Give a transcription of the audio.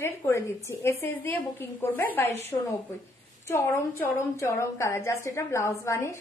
করে দিচ্ছি, এসএস দিয়ে বুকিং করবে 2290। চরম চরম চরম কালার, জাস্ট এটা ব্লাউজ বানিয়ে।